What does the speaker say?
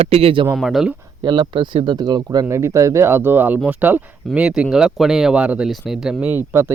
ಒಟ್ಟಿಗೆ ಜಮಾ ಮಾಡಲು ಎಲ್ಲ ಸಿದ್ಧತೆಗಳು ಕೂಡ ನಡೀತಾ ಇದೆ. ಅದು ಆಲ್ಮೋಸ್ಟ್ ಆಲ್ ಮೇ ತಿಂಗಳ ಕೊನೆಯ ವಾರದಲ್ಲಿ ಸ್ನೇಹಿತರೆ, ಮೇ 25.